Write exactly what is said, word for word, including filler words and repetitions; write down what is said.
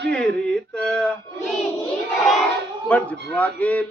विहिरीत. भटजीबुवा गेले.